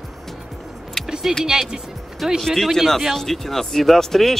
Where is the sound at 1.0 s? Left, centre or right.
Centre.